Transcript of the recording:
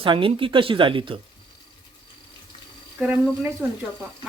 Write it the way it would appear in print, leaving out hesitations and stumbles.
सांगेन की कशी झाली तर. करमणूक नाही सोनूच्या बाप्पा.